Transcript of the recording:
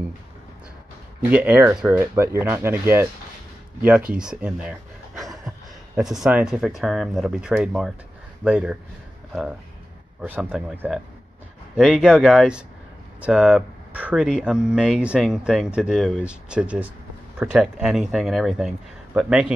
You get air through it, but you're not going to get yuckies in there. That's a scientific term that'll be trademarked later, or something like that. There you go, guys. It's a pretty amazing thing to do, is to just protect anything and everything. But making